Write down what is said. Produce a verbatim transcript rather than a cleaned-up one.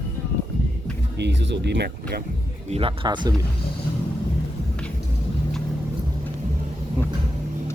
อีซูซุดีแม็กครับวีระคาร์เซอร์วิส